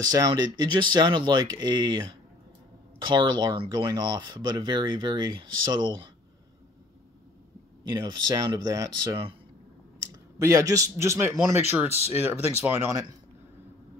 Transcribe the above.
Sound, it just sounded like a car alarm going off, but a very, very subtle, you know, sound of that. So, but yeah, just want to make sure everything's fine on it.